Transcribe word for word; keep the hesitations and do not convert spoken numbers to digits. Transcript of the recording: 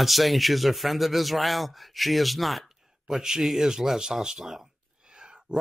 Saying she's a friend of Israel. She is not, but she is less hostile.